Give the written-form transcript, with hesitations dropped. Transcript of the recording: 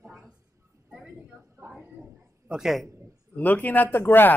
Okay, looking at the graph.